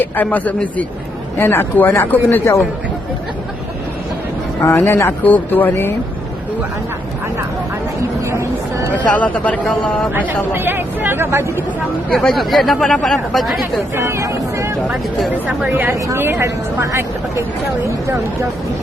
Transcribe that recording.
I masuk muzik. Ni anak aku kena jauh. Ha, ni anak aku bertuah ni. Tu anak ibu yang handsome. Masya Allah, tabarakallah, Masya Allah. Tengok baju kita sama. Ya baju, ya nampak nampak nampak baju kita. Baju kita sama hari ini, hari Jumaat kita pakai hijau ya. Hijau, hijau.